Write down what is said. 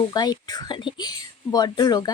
রোগা একটুখানি, বড্ড রোগা।